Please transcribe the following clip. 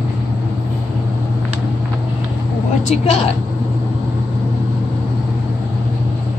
What you got?